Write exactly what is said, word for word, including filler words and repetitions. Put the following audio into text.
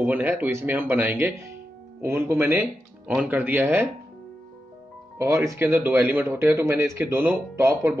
Oven है, तो इसमें हम बनाएंगे। ओवन को मैंने ऑन कर दिया है और इसके अंदर दो एलिमेंट होते हैं, तो मैंने इसके दोनों टॉप और।